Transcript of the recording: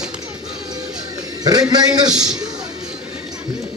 Rick Meinders.